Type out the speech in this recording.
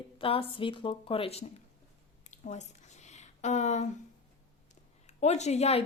Та світло-коричневий. Ось. Отже, я